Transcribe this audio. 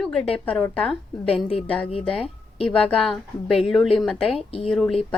ಆಲೂಗಡ್ಡೆ ಪರೋಟ ಬೆಂದಿದ್ದಾಗಿದೆ. ಇವಾಗ ಬೆಳ್ಳುಳ್ಳಿ ಮತ್ತು ಈರುಳ್ಳಿ.